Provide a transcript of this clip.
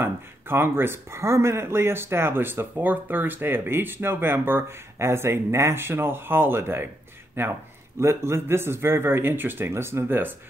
Congress permanently established the fourth Thursday of each November as a national holiday. Now, this is very, very interesting. Listen to this.